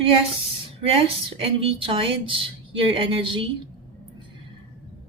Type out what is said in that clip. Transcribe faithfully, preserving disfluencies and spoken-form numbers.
Rest, rest and recharge your energy.